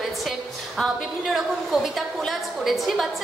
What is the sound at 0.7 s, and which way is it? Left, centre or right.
A woman's voice, centre.